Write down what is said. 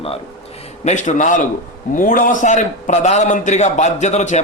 Next 4, మూడవసారి ప్రధానమంత్రిగా బాధ్యతలు.